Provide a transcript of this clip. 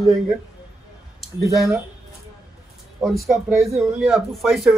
जाएंगे डिजाइनर। और इसका प्राइस है ओनली आपको 5।